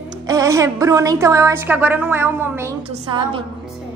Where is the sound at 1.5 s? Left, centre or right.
Right.